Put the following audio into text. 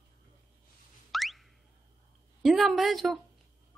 인사 한번 해줘.